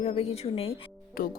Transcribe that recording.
এভাবে কিছু নেই। তো।